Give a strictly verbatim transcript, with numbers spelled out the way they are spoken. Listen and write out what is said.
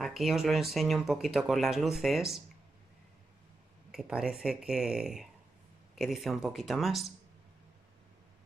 Aquí os lo enseño un poquito con las luces, que parece que, que dice un poquito más.